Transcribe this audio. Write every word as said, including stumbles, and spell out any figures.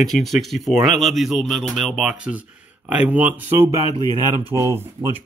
nineteen sixty-four. And I love these old metal mailboxes. I want so badly an Adam twelve lunch.